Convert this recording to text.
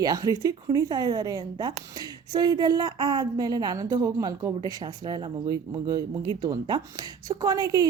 ಯಾವ ರೀತಿ ಕುಣಿತಾ ಇದ್ದಾರೆ ಅಂತ. ಸೊ ಇದೆಲ್ಲ ಆದಮೇಲೆ ನಾನಂತೂ ಹೋಗಿ ಮಲ್ಕೊಬಿಟ್ಟೆ, ಶಾಸ್ತ್ರ ಎಲ್ಲ ಮುಗೀತು ಅಂತ. ಸೊ ಕೊನೆಗೆ.